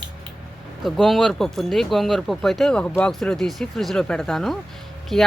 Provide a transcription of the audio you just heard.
గోంగూర పప్పు ఉంది. గోంగూర పప్పు అయితే ఒక బాక్స్లో తీసి ఫ్రిడ్జ్లో పెడతాను.